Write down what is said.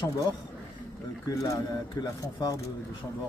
Chambord, que la fanfare de Chambord.